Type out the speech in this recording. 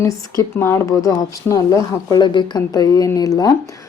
ನೀವು ಸ್ಕಿಪ್ ಮಾಡ್ಬೋದು, ಆಪ್ಷನಲ್, ಹಾಕ್ಕೊಳ್ಳೇಬೇಕಂತ ಏನಿಲ್ಲ.